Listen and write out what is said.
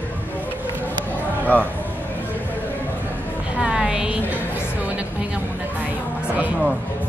Ah. Hi! So, nagpahinga muna tayo kasi Lakas mo.